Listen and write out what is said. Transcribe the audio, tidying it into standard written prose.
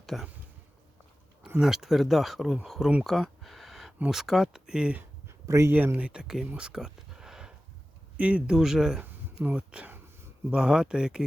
Вона ж тверда, хрумка, мускат і приємний такий мускат. І дуже, ну, от, багато яких.